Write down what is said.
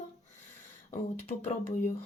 От, попробую.